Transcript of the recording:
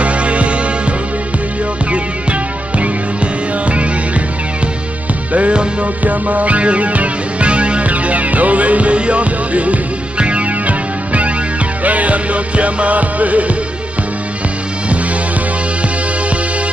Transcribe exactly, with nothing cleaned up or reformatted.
Dove i miei occhi, le hanno chiamate, dove i miei occhi, le hanno chiamate.